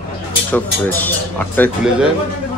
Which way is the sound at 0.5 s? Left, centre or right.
Centre.